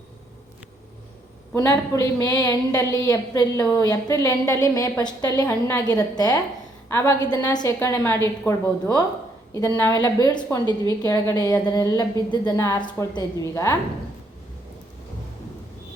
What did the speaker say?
ಪುನರ್ಪುಳಿ May ಎಂಡಲ್ಲಿ, April ಎಂಡಲ್ಲಿ, May ಫಸ್ಟಲ್ಲಿ ಹಣ್ಣಾಗಿರುತ್ತೆ. ಆವಾಗ ಇದನ್ನು ಶೇಖರಣೆ ಮಾಡಿ ಇಟ್ಕೊಳ್ಬೋದು. ಇದನ್ನು ನಾವೆಲ್ಲ ಬೀಳಿಸ್ಕೊಂಡಿದ್ವಿ ಕೆಳಗಡೆ, ಅದನ್ನೆಲ್ಲ ಬಿದ್ದಿದ್ದನ್ನು ಆರಿಸ್ಕೊಳ್ತಾ ಇದ್ವಿ ಈಗ.